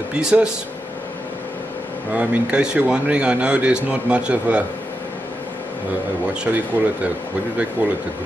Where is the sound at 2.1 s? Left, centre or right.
Centre.